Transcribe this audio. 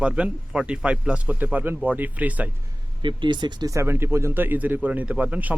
পারবেন, 45+ করতে পারবেন, body free size 50, 60, 70 পর্যন্ত ইজিলি করে নিতে পারবেন।